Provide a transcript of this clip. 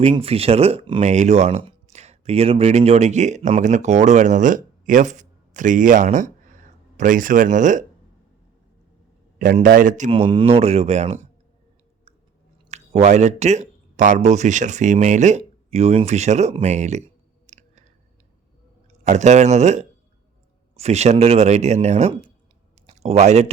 യൂവിങ് Fisher മെയിലുമാണ്. ഈ ഒരു breeding ജോഡിക്ക് നമുക്കിന്ന് കോഡ് വരുന്നത് F3 ആണ്. പ്രൈസ് വരുന്നത് 2300 രൂപയാണ്. Violet parblue Fischer female, Euwing Fischer male. അടുത്ത വരുന്നത് ഫിഷറിന്റെ ഒരു വെറൈറ്റി തന്നെയാണ്. വയലറ്റ്.